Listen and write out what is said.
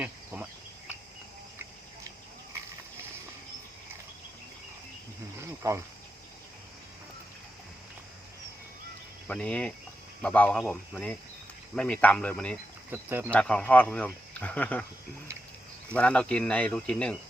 ผมอะ ก่อน วันนี้เบาๆครับผม วันนี้ ไม่มีตำเลยวันนี้ เติมๆ จัดของทอดคุณผู้ชม วันนั้นเรากินในลูกชิ้นนึ่ง